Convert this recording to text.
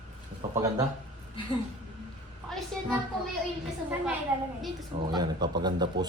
Nagpapaganda? Alis yan na po, may oil ka sa Saan nga ilalagay? Oh, Dito sa mukha. yan. Nagpapaganda po.